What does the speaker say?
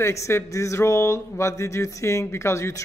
Accept this role? What did you think? Because you